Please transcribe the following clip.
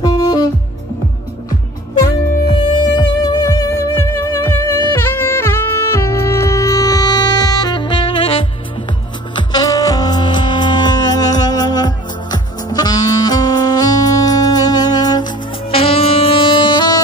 (no speech)